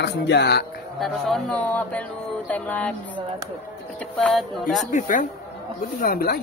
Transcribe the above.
Anak senja. Taruh sono, apa lu time lapse. Cepet-cepet, Nora. Ya sedih, Pel. Gue tinggal ngambil lagi.